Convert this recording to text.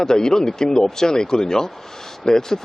이런 느낌도 없지 않아 있거든요. 네, X4.